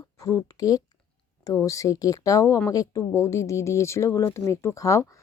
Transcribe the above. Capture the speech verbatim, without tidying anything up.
Fruit cake, তো সেই কেকটাও আমাকে একটু বৌদি দিয়ে দিয়েছিলো, বললো তুমি একটু খাও।